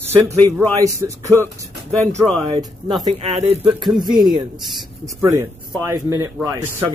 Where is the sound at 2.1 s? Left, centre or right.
Centre.